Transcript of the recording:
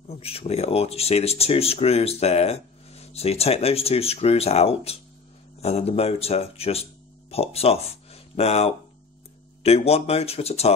I'm just trying to get all, you see there's two screws there. So you take those two screws out and then the motor just pops off. Now, do one motor at a time.